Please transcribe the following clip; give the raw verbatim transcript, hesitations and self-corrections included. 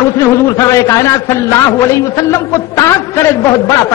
उसने हुजूर सरवर कायनात सल्लल्लाहु अलैहि वसल्लम को ताक कर एक बहुत बड़ा।